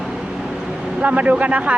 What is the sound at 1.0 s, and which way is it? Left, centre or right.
Speech, right.